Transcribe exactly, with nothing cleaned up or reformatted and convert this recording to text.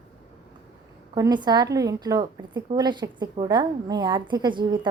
కొన్నిసార్లు ఇంట్లో ప్రతికూల శక్తి కూడా మీ ఆర్థిక జీవితం.